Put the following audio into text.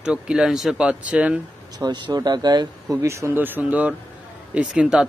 Stock ক্লিয়ারেন্সে পাচ্ছেন 600 টাকায়। খুবই সুন্দর সুন্দর স্ক্রিন।